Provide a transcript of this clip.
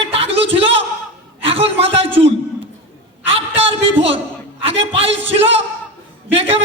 টাকলু ছিল, এখন মাথায় চুল। আফটার বিফোর, আগে পাইস ছিল, বেঁকে।